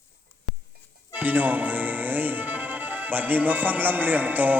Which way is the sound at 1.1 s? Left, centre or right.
Right.